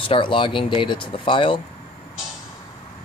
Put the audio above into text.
Start logging data to the file.